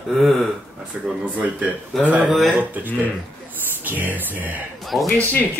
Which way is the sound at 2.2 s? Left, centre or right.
Centre.